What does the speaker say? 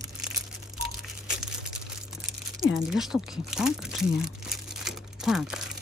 Nie, dwie sztuki, tak? Czy nie? Tak.